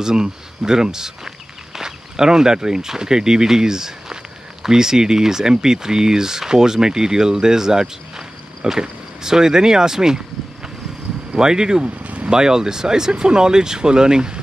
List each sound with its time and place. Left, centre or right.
0.0 s speech: centre
11.3 s speech: centre
11.8 s vehicle: right
12.3 s speech: centre